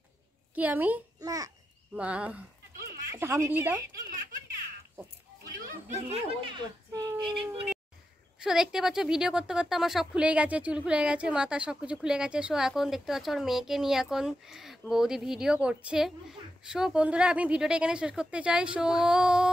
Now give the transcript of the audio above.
কি আমি মা মা একটা হাম দিয়ে দাও। সো দেখতে পাচ্ছ ভিডিও করতে করতে আমার সব খুলে গেছে, চুল খুলে গেছে, মাথা সব কিছু খুলে গেছে। সো এখন দেখতে পাচ্ছ আমার মেয়েকে নিয়ে এখন বৌদি ভিডিও করছে। সো বন্ধুরা, আমি ভিডিওটা এখানে শেষ করতে চাই। সো।